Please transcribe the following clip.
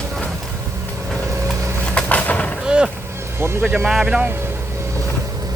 เออฝนก็จะมาพี่น้อง